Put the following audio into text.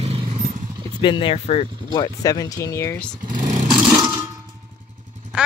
It's been there for, what, 17 years?